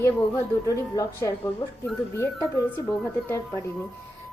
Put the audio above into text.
বিয়ে বৌভাত দুটোরই blog share করবো, কিন্তু বিয়েরটা পেরেছি, বৌভাতেরটা আর পারিনি।